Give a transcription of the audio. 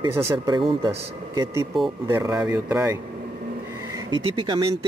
Empieza a hacer preguntas. ¿Qué tipo de radio trae? Y típicamente